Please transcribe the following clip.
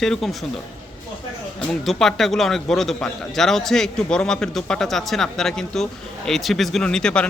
সেরকম সুন্দর। এবং দোপাট্টাগুলো অনেক বড় দোপাট্টা। যারা হচ্ছে একটু বড় মাপের দোপাট্টা চাচ্ছেন আপনারা কিন্তু এই থ্রি পিসগুলো নিতে পারেন।